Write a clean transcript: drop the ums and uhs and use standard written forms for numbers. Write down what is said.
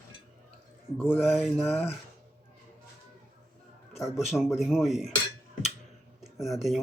Gulay na talbos ng balinghoy. Tikman natin yung